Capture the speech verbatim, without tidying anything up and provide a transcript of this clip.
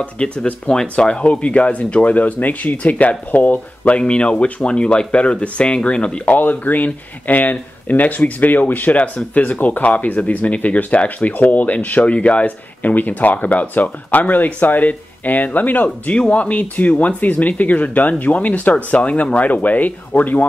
To get to this point, so I hope you guys enjoy those. Make sure you take that poll, letting me know which one you like better, the sand green or the olive green. And in next week's video, we should have some physical copies of these minifigures to actually hold and show you guys, and we can talk about. So I'm really excited. And let me know, do you want me to, once these minifigures are done, do you want me to start selling them right away, or do you want